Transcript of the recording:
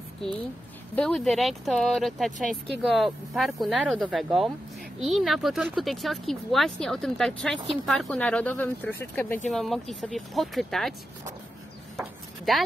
Były dyrektor Tatrzańskiego Parku Narodowego i na początku tej książki właśnie o tym Tatrzańskim Parku Narodowym troszeczkę będziemy mogli sobie poczytać.